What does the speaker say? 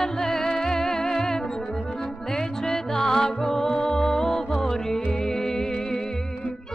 Neće da govori.